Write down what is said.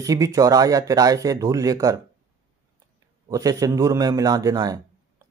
किसी भी चौराहे या तिराहे से धूल लेकर उसे सिंदूर में मिला देना है।